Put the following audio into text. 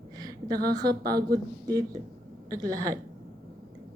Nakakapagod din ang lahat.